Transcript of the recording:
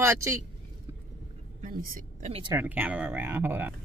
Hot cheek. Let me see. Let me turn the camera around. Hold on.